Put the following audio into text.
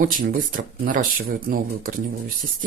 Очень быстро наращивают новую корневую систему.